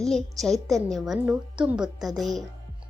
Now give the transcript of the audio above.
ಚೈತನ್ಯವನ್ನು ತುಂಬುತ್ತದೆ.